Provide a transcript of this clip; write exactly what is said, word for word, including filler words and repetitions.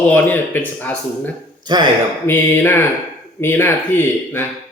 วเนี่ยเป็นสภาสูงนะ ใช่ครับ มีหน้ามีหน้าที่นะ